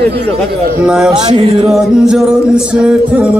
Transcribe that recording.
나 역시 그런저런 슬픔을.